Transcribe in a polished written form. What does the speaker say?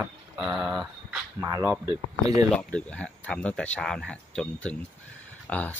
มารอบดึกไม่ได้รอบดึกฮะทำตั้งแต่เช้านะฮะจนถึง